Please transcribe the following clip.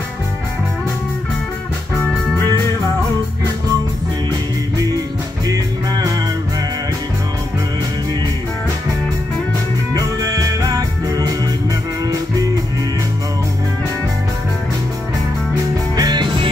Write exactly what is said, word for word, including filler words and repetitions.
Well, I hope you won't see me in my ragged company. You know that I could never be alone. Take